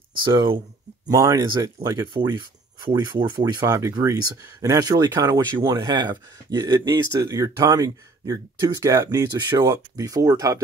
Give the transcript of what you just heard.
So mine is at like at 40, 44, 45 degrees. And that's really kind of what you want to have. It needs to, your timing, your tooth gap needs to show up before top.